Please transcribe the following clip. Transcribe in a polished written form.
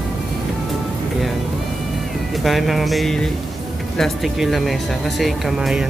Ayan. Diba yung mga may plastic yung lamesa kasi kamayan.